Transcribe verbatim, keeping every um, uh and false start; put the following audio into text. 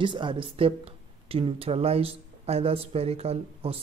These are the steps to neutralize either spherical or.